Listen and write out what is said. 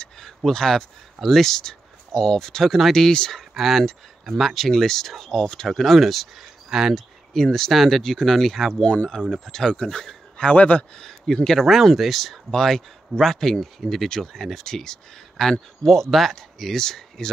will have a list of token IDs and a matching list of token owners. And in the standard, you can only have one owner per token. However, you can get around this by wrapping individual NFTs. And what that is, is